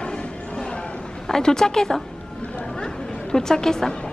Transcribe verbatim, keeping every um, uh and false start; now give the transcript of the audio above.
아니, 도착해서. 도착했어.